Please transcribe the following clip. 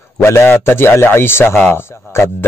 വലാ തജ്അൽ ഐശഹാ.